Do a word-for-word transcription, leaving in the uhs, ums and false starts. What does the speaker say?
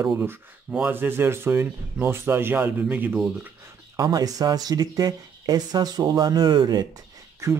Olur. Muazzez Ersoy'un nostalji albümü gibi olur. Ama esasilikte esas olanı öğret.